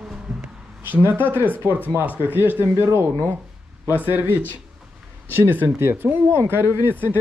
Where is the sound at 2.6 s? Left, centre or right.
Right.